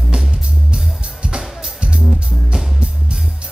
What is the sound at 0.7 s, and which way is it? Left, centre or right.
Music, right.